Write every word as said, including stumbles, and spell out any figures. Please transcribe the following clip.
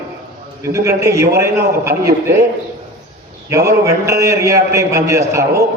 ఎందుకంటే ఎవరైనా ఒక పని చెప్తే ఎవరు వెంటనే రియాక్ట్ అయ్యి పనిచేస్తారో.